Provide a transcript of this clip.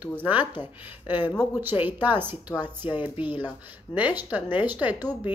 Tu, znate, moguće i ta situacija je bila. Nešto je tu bilo.